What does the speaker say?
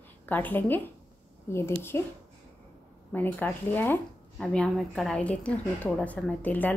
काट लेंगे। ये देखिए मैंने काट लिया है। अब यहाँ मैं कढ़ाई लेती हूँ, उसमें थोड़ा सा मैं तेल डाल।